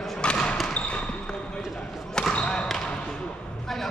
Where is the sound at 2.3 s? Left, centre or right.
Left.